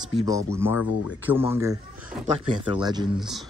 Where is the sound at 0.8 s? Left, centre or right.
Left.